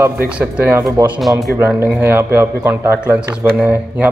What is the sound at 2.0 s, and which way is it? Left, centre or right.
A man's voice, right.